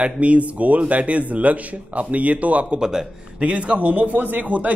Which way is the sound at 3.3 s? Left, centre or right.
Right.